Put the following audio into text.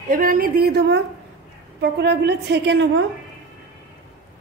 এবার আমি দিয়ে দেবো পকোড়াগুলো, ছেঁকে নেবো।